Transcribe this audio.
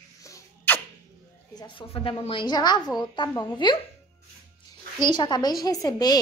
Coisa fofa da mamãe já lavou, tá bom, viu? Gente, eu acabei de receber.